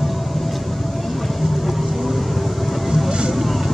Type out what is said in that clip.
(no speech)